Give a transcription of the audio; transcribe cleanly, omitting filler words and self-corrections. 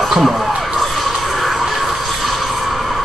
Come on.